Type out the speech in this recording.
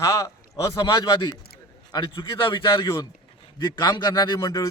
हा असमाजवादी आणि चुकीचा विचार घेऊन जी काम करणारी मंडळी.